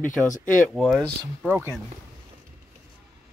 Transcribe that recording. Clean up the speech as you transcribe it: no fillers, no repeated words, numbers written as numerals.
Because it was broken.